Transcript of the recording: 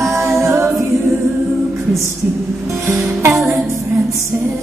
I love you, Christy, Ellen Frances.